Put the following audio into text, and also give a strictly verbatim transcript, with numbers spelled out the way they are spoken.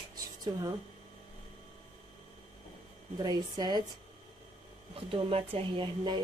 شفتوها دريسات مخدومة حتى هي هنايا.